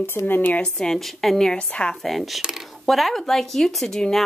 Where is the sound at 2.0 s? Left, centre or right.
Centre.